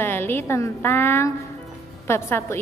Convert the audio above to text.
Kembali tentang bab 1.